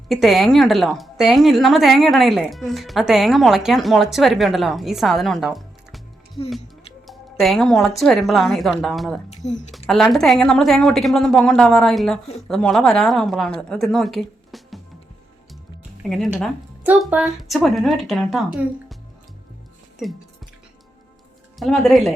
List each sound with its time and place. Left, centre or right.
0.1 s a woman's voice: centre
9.3 s speech: left
9.7 s a woman's voice: centre
16.0 s a woman's voice: centre
21.6 s a woman's voice: centre